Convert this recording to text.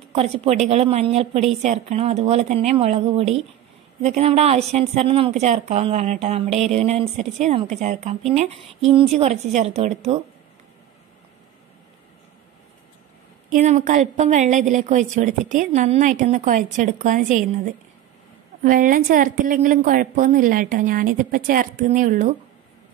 കുറച്ച് പൊടികൾ, മഞ്ഞൾപ്പൊടി ചേർക്കണം, അതുപോലെ തന്നെ മുളക് പൊടി. ഇതൊക്കെ നമ്മുടെ ആവശ്യാനുസരണം നമുക്ക് ചേർക്കാവുന്നതാണ് കേട്ടോ. നമ്മുടെ എരിവിനനുസരിച്ച് നമുക്ക് ചേർക്കാം. പിന്നെ ഇഞ്ചി കുറച്ച് ചേർത്ത് കൊടുത്തു. ഇനി നമുക്ക് അല്പം വെള്ളം ഇതിലേക്ക് ഒഴിച്ചു കൊടുത്തിട്ട് നന്നായിട്ടൊന്ന് കുഴച്ചെടുക്കുകയാണ് ചെയ്യുന്നത്. വെള്ളം ചേർത്തില്ലെങ്കിലും കുഴപ്പമൊന്നുമില്ല കേട്ടോ, ഞാനിതിപ്പോൾ ചേർത്തുന്നേ ഉള്ളൂ.